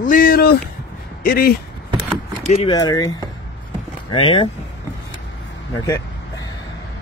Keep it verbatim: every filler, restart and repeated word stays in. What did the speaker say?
Little itty bitty battery right here. Okay.